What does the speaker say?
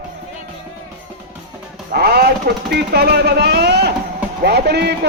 काय कुस्ती चालू आहे बघा, वादळी.